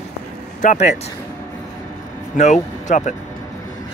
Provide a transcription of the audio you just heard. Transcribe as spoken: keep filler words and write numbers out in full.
Drop it. No, drop it.